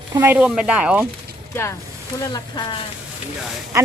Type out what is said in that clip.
ทำไมรวมไม่ได้อ๋อ จ้ะคนละราคา อัน